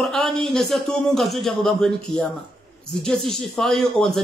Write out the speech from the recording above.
Qur'ani neze tumu ngazidjo dja pvo bangweni kiyama. Zidje zishifaye owandzani.